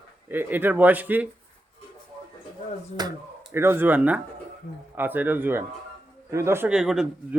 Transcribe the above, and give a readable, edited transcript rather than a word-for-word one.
এটার বয়স কি? এটাও জুয়ান না? আচ্ছা, এটাও জুয়ান। প্রিয় দর্শক, এগুলো।